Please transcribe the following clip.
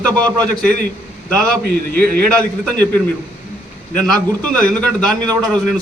Power projects ఏది దాదాపు ఏడాది క్రితం చెప్పారు మీరు. నాకు గుర్తుంది అది, ఎందుకంటే దాని మీద కూడా రోజు నేను.